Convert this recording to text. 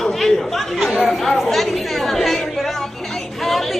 Steady saying I'm hating, but I don't be hating. Happy.